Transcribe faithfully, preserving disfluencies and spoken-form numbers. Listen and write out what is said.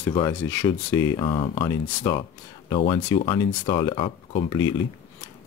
Devices should say um, uninstall. Now once you uninstall the app completely,